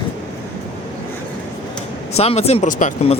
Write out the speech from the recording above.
Саме цим проспектом ми